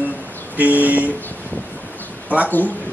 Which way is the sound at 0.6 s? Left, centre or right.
Right.